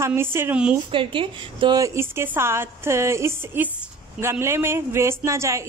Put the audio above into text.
हम इसे रिमूव करके तो इसके साथ इस गमले में वेस्ट ना जाए।